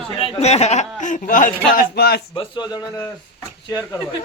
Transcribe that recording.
બસ બસ બસ. 200 જણાને શેર કરવા.